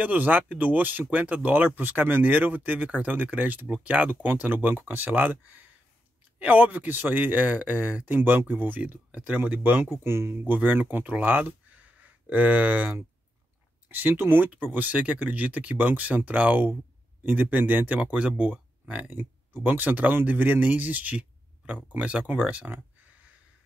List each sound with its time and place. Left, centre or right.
0.0 s speech: right
6.4 s speech: right
9.8 s speech: right